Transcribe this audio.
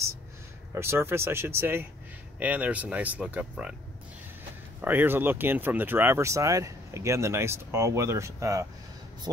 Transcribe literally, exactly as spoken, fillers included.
Or surface, I should say. And there's a nice look up front. All right, here's a look in from the driver's side. Again, the nice all-weather uh, floor.